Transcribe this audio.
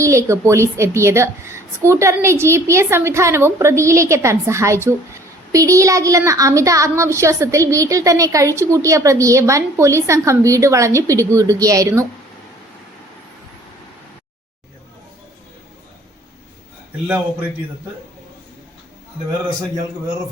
ലേക്ക് police എത്തിയത്. സ്കൂട്ടറിന്റെ GPS സംവിധാനവും പ്രതിയിലേക്കെത്താൻ സഹായിച്ചു. പിടിയിലാകില്ലെന്ന അമിത ആത്മവിശ്വാസത്തിൽ വീട്ടിൽ തന്നെ കഴിച്ചുകൂട്ടിയ പ്രതിയെ വൻ പോലീസ് സംഘം വീട് വളഞ്ഞ് പിടികൂടുകയായിരുന്നു. എല്ലാം ഓപ്പറേറ്റ് ചെയ്തിട്ട് പിന്നെ വേറെ രസം, ഇയാൾക്ക് വേറൊരു.